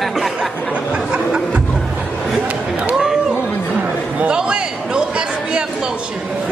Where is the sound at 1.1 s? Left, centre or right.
Right.